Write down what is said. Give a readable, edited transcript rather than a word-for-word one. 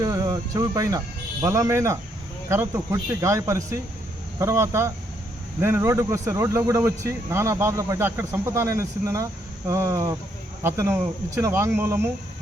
చెవి పైన బలమైన కర్రతో కొట్టి గాయపరిచి తర్వాత నేను రోడ్డుకు వస్తే రోడ్లో కూడా వచ్చి నానా బాధలు పడి అక్కడ సంపదానైన సిందన అతను ఇచ్చిన వాంగ్మూలము.